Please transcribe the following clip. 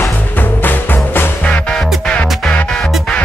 (no speech)